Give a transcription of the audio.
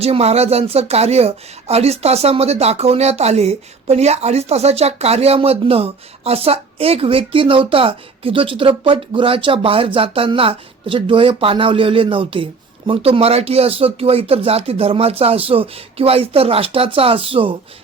महाराजांचं कार्य 2.5 तासामध्ये दाखवण्यात आले, पण या 2.5 तासाच्या कार्यामधनं असा एक व्यक्ती नव्हता की जो चित्रपटगृहाच्या बाहेर जाताना त्याचे डोळे पाणावलेले नव्हते. मग तो मराठी असो किंवा इतर जाती धर्माचा असो किंवा इतर राष्ट्राचा असो.